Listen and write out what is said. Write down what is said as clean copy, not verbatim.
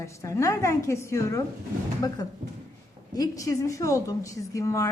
Arkadaşlar nereden kesiyorum? Bakın ilk çizmiş olduğum çizgim var.